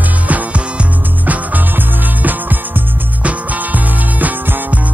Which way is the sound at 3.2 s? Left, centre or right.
Right.